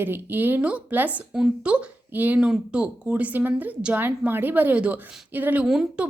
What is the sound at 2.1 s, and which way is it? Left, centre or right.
Speech, right.